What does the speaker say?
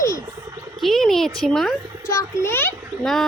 কি নিয়েছি মা? চকলেট। না।